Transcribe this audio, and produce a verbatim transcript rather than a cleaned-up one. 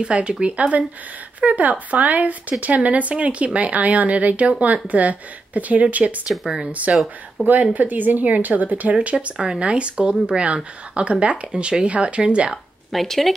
Five degree oven for about five to ten minutes. I'm gonna keep my eye on it. I don't want the potato chips to burn. So we'll go ahead and put these in here until the potato chips are a nice golden brown. I'll come back and show you how it turns out. My tuna